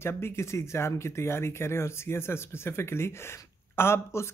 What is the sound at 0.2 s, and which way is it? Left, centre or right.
Speech, left.